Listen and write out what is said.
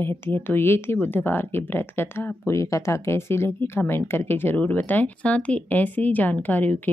रहती है। तो ये थी बुधवार की व्रत कथा। आपको ये कथा कैसी लगी कमेंट करके जरूर बताएं। साथ ही ऐसी जानकारियों के।